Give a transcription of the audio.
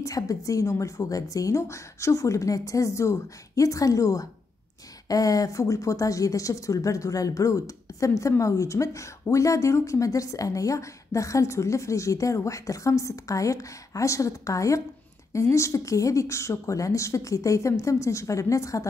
تحب تزينوا من الفوق تزينوا. شوفوا البنات تهزوه يتخلوه فوق ال potager إذا شفتوا البرد ولا البرود ثم ثم ويجمد، ولا ديروا كيما درت انايا، دخلته للفريجيدير واحد 5 دقائق 10 دقائق، نشفت لي هذيك الشوكولا، نشفت لي تاي ثم ثم تنشف البنات خاطر.